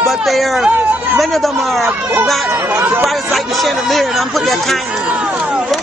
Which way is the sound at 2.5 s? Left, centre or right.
Right.